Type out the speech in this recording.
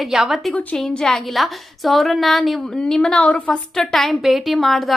ಯಾವತ್ತಿಗೂ ಚೇಂಜೇ ಆಗಿಲ್ಲ. ಸೊ ಅವರನ್ನ ನೀವು, ನಿಮ್ಮನ್ನ ಅವರು ಫಸ್ಟ್ ಟೈಮ್ ಭೇಟಿ ಮಾಡಿದಾಗ.